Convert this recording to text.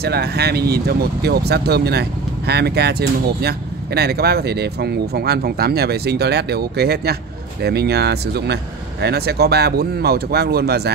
Sẽ là 20.000 cho một cái hộp sáp thơm như này, 20k trên một hộp nhá. Cái này thì các bác có thể để phòng ngủ, phòng ăn, phòng tắm, nhà vệ sinh, toilet đều ok hết nhá. Để mình sử dụng này. Đấy, nó sẽ có 3 4 màu cho các bác luôn và giá.